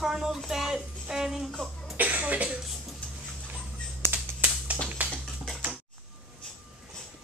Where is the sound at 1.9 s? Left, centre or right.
Right.